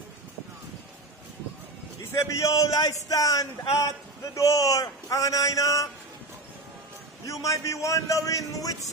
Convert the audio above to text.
He said, "Behold, I stand at the door and I knock." You might be wondering which